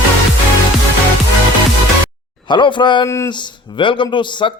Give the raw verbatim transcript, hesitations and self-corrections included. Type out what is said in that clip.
Hello friends, welcome to.